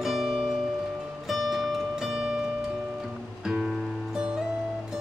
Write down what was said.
(no speech)